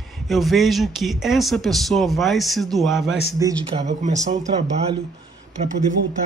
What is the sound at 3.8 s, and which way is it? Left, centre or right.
Speech, right.